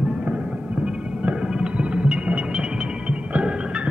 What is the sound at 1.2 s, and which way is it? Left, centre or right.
Music, right.